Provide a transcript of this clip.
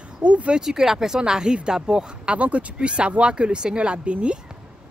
Où veux-tu que la personne arrive d'abord avant que tu puisses savoir que le Seigneur l'a béni?